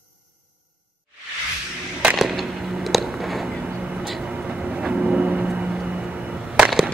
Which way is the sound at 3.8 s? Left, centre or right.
Right.